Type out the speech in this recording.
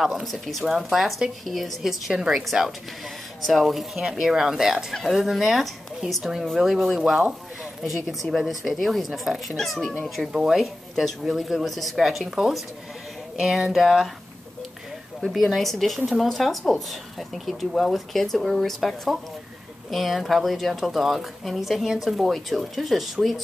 Problems. If he's around plastic, his chin breaks out. So he can't be around that. Other than that, he's doing really, really well. As you can see by this video, he's an affectionate, sweet-natured boy. Does really good with his scratching post. And would be a nice addition to most households. I think he'd do well with kids that were respectful, and probably a gentle dog. And he's a handsome boy too. Just a sweet,